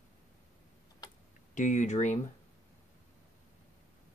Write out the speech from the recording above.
Do You Dream?